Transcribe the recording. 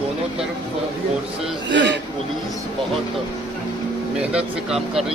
दोनों तरफ forces, police बहुत मेहनत से काम कर रही।